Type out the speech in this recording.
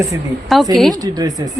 ఇది. Semi dresses.